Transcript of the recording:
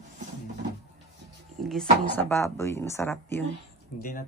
Gisa mo sa baboy. Masarap yun. Hindi na.